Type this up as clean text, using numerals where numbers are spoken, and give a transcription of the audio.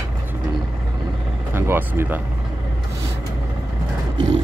지금 한 것 같습니다.